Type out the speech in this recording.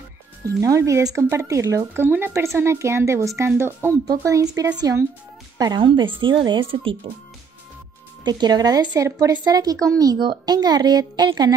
Y no olvides compartirlo con una persona que ande buscando un poco de inspiración para un vestido de este tipo. Te quiero agradecer por estar aquí conmigo en Garriet, el canal.